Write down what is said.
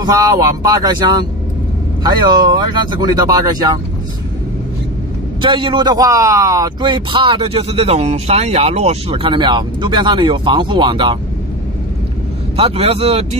发往八盖乡，还有20-30公里到八盖乡。这一路的话，最怕的就是这种山崖落石，看到没有？路边上的有防护网的，它主要是地。